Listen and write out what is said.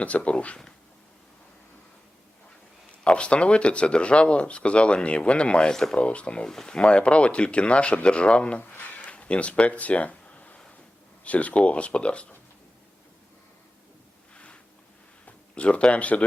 Це порушення. А встановити це держава сказала: ні, ви не маєте права встановлювати. Має право тільки наша державна інспекція сільського господарства. Звертаємося до